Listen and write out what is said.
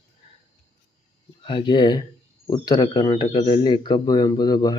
ಹಾಗೆ ಉತ್ತರ ಕರ್ನಾಟಕದಲ್ಲಿ ಕಬ್ಬು ಎಂಬುದು ಬಹಳ.